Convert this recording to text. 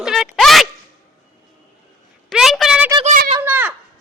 এই! প্র্যাঙ্ক করে রাখলে কই যাও না।